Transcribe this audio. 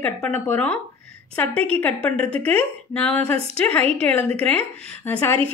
Cut பண்ண போகிறோம். சட்டைக்கு கட் பண்ணுறதுக்கு நான் ஃபஸ்ட்டு ஹைட் இழந்துக்கிறேன். சாரி.